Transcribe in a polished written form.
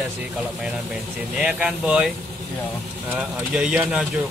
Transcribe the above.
Sih kalau mainan bensin ya kan, boy? Iya. Iya iya aja.